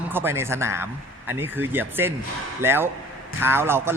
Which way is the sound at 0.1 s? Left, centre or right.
Centre.